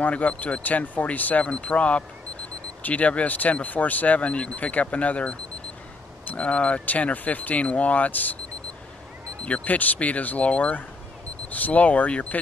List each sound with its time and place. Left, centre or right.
0.0 s speech: left
6.3 s speech: left
9.4 s speech: left